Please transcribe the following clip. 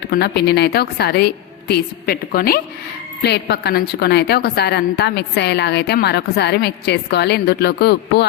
పెట్టుకున్న పిండిని అయితే ఒకసారి తీసి పెట్టుకొని ప్లేట్ పక్కన ఉంచుకొని అయితే ఒకసారి అంతా మిక్స్ అయ్యేలాగైతే మరొకసారి మిక్స్ చేసుకోవాలి. ఇందులోకి ఉప్పు,